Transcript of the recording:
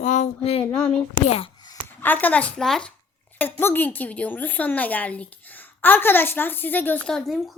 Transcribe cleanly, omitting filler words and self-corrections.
Wow, helal yeah. Arkadaşlar, evet, bugünkü videomuzun sonuna geldik. Arkadaşlar, size gösterdiğim